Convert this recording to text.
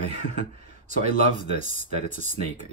So I love this, that it's a snake.